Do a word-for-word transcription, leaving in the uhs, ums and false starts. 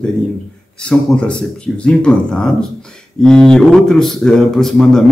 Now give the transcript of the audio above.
Uterinos, que são contraceptivos implantados, e outros eh, aproximadamente